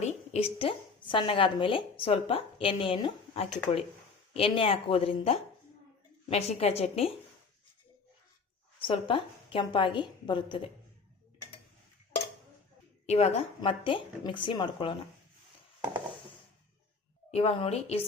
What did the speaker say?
ಇಷ್ಟು ಸಣ್ಣಗಾದ ಮೇಲೆ ಸ್ವಲ್ಪ ಎಣ್ಣೆಯನ್ನು ಹಾಕಿಕೊಳ್ಳಿ. ಎಣ್ಣೆ ಹಾಕುವುದರಿಂದ ಮೆಣಸಿನ್ಕಾಯಿ ಚಟ್ನಿ ಸ್ವಲ್ಪ ಕೆಂಪಾಗಿ ಬರುತ್ತದೆ. ಇವಾಗ ಮತ್ತೆ ಮಿಕ್ಸಿ ಮಾಡ್ಕೊಳ್ಳೋಣ. ಇವಾಗ ನೋಡಿ.